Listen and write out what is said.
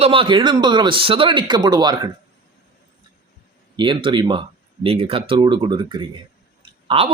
எழும்புகிறவர் சிதறடிக்கப்படுவார்கள். ஏன் தெரியுமா? நீங்க கர்த்தரோடு கூட இருக்கிறீங்க.